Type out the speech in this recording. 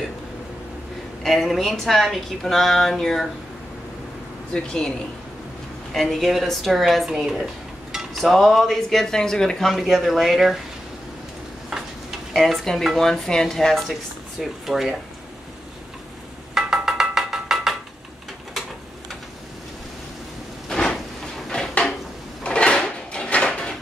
And in the meantime, you keep an eye on your zucchini and you give it a stir as needed. So all these good things are going to come together later, and it's going to be one fantastic soup for you.